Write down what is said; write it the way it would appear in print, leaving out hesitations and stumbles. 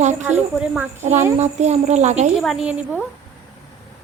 রাখি, ভালো করে মাখিয়ে রান্নাতে আমরা লাগাই। পিঠে বানিয়ে নিব।